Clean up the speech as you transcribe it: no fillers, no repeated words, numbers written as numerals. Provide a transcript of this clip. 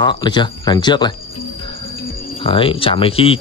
Đó, được chưa? Đằng trước này. Đấy, chả mấy khi.